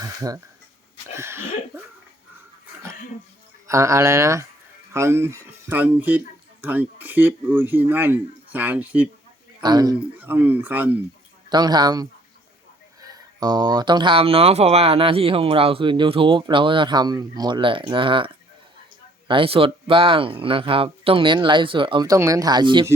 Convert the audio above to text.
อะไรนะ ทำคลิปอยู่ที่นั่น 30 ต้องทำ ต้องทำ อ๋อ ต้องทำเนาะ เพราะว่าหน้าที่ของเราคือยูทูบ เราก็จะทำหมดแหละนะฮะ ไลฟ์สดบ้างนะครับ ต้องเน้นไลฟ์สด ต้องเน้นถ่ายคลิป